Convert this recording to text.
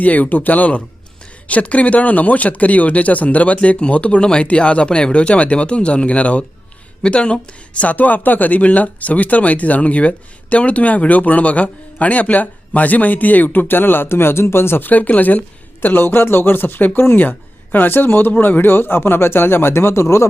या यूट्यूब चॅनलवर. शेतकरी मित्रांनो, नमो शेतकरी योजनेच्या संदर्भातली एक महत्त्वपूर्ण माहिती आज आपण या व्हिडिओच्या माध्यमातून जाणून घेणार आहोत. मित्रांनो, सातवा हप्ता कधी मिळणार, सविस्तर माहिती जाणून घेऊयात. त्यामुळे तुम्ही हा व्हिडिओ पूर्ण बघा आणि आपल्या माझी माहिती या यूट्यूब चॅनलला तुम्ही अजून पण सबस्क्राईब केलं नसेल तर लवकरात लवकर सबस्क्राईब करून घ्या, कारण अशाच महत्त्वपूर्ण व्हिडिओज आपण आपल्या चॅनलच्या माध्यमातून रोज.